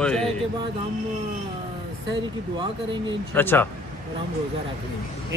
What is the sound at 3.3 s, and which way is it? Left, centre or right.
Speech, centre.